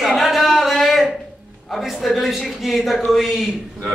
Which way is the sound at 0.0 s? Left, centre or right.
Centre.